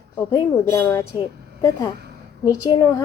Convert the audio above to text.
અભય મુદ્રામાં છે તથા નીચેનો.